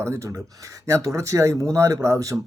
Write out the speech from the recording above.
പറഞ്ഞിട്ടുണ്ട്. ഞാൻ തുടർച്ചയായി 3-4 പ്രാവശ്യം.